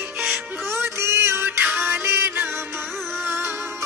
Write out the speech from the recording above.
गोदी उठा लेना माँ।